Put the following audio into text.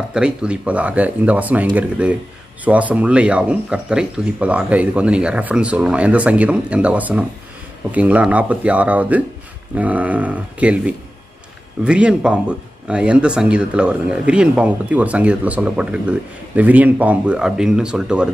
கர்த்தரை துதிப்பதாக. இந்த வசனம் எங்கே இருக்குது? சுவாசமுள்ள யாவும் கர்த்தரை துதிப்பதாக. இதுக்கு வந்து நீங்கள் ரெஃபரன்ஸ் சொல்லணும், எந்த சங்கீதம் எந்த வசனம். ஓகேங்களா? 46வது கேள்வி. விரியன் பாம்பு எந்த சங்கீதத்தில் வருதுங்க? விரியன் பாம்பு பற்றி ஒரு சங்கீதத்தில் சொல்லப்பட்டிருக்குது. இந்த விரியன் பாம்பு அப்படின்னு சொல்லிட்டு வருது.